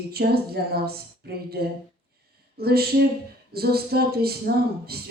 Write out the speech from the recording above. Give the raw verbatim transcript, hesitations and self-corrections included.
Час для нас прийде. Лише б зостатись нам.